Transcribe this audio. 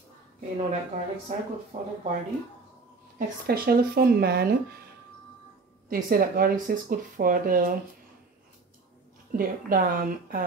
You know that garlics are good for the body, especially for men. They say that garlic is good for the